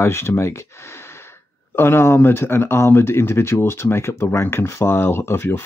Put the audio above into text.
Allows you to make unarmoured and armoured individuals to make up the rank and file of your